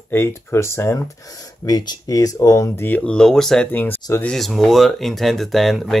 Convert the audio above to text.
8%, which is on the lower settings. So this is more intended than when